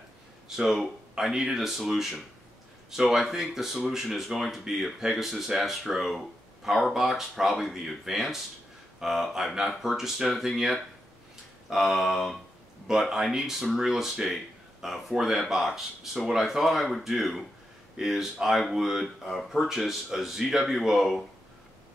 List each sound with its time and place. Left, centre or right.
0.6 s speech: centre